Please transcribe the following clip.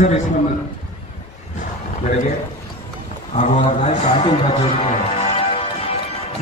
ಗಳಿಗೆ ಹಾಗೂ ಅದರ ನಾಯಕ ಆಂಟನ್ ರಾಜ್ ಅವರಿಗೆ.